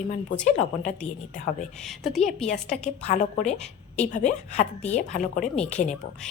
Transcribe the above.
পরিমাণ বুঝে লবণটা দিয়ে নিতে হবে। তো দিয়ে পেঁয়াজটাকে ভালো করে এইভাবে হাত দিয়ে ভালো করে মেখে নেব।